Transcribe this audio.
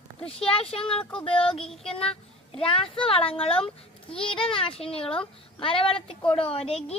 കൃഷിയാവശ്യങ്ങൾക്ക് ഉപയോഗിക്കുന്ന രാസവളങ്ങളും കീടനാശിനികളും മരവളത്തിക്കോട് ഒരകി.